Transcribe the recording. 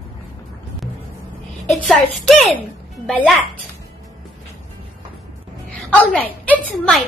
It's our skin, balat. Alright, it's my